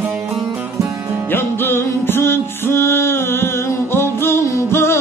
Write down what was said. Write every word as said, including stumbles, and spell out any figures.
Yandım tüttüm oldum.